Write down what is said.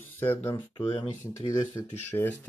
1700, ja mislim, 36.